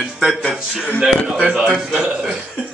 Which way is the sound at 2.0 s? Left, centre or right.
Centre.